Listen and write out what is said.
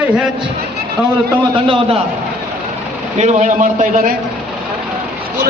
ಹೆಚ್ ಅವರು ತಮ್ಮ ತಂಡವನ್ನು ನಿರ್ವಹಣೆ ಮಾಡ್ತಾ ಇದ್ದಾರೆ.